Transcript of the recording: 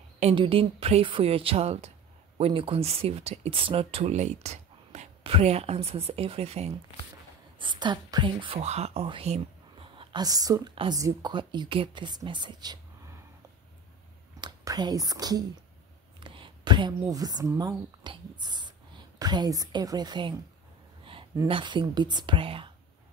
And you didn't pray for your child when you conceived, it's not too late. Prayer answers everything. Start praying for her or him as soon as you get this message. Prayer is key. Prayer moves mountains. Prayer is everything. Nothing beats prayer.